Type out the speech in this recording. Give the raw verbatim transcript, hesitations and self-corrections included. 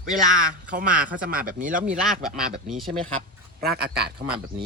เวลาเขามาเขาจะมาแบบนี้แล้วมีรากแบบมาแบบนี้ใช่ไหมครับ รากอากาศเข้ามาแบบนี้